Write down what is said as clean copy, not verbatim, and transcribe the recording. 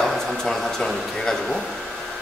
3,000원, 4,000원 이렇게 해가지고.